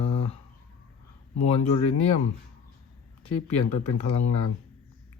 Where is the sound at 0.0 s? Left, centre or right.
Centre.